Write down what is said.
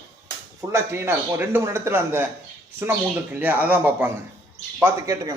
ஃபுல்லாக க்ளீனாக இருக்கும். 2-3 இடத்துல அந்த சுண்ணாம்பு ஊந்துருக்கு இல்லையா, அதான் பார்ப்பாங்க. பார்த்து கேட்டிருக்கேன்.